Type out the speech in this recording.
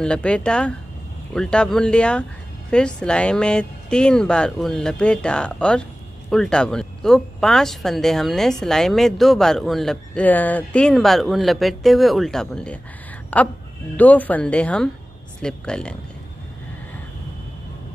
लपेटा, उल्टा बुन लिया, फिर सिलाई में 3 बार ऊन लपेटा और उल्टा बुन। तो 5 फंदे हमने सिलाई में 2 बार ऊन 3 बार ऊन लपेटते हुए उल्टा बुन लिया। अब 2 फंदे हम स्लिप कर लेंगे।